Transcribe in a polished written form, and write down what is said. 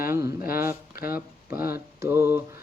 aggappatto